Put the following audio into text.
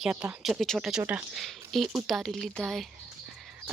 ગયા હતા, જો કે છોટા છોટા, એ ઉતારી લીધા એ.